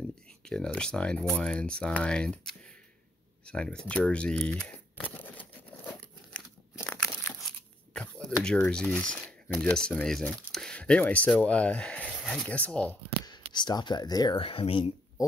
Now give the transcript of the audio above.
Get another signed one, signed with jersey, a couple other jerseys. I mean, just amazing. Anyway, so I guess I'll stop that there. I mean,